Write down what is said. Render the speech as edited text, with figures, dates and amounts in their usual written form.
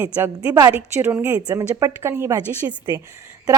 अगदी बारीक चिरून घ्यायचं, म्हणजे पटकन ही भाजी शिजते. तर.